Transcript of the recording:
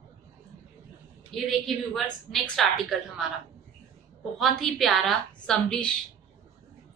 ये देखिए viewers, next article हमारा बहुत ही प्यारा समरिश।